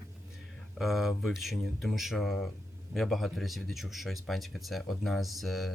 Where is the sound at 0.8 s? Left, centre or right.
Centre.